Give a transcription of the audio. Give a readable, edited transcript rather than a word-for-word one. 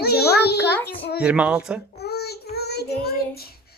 Cevap kaç? 26. Değil.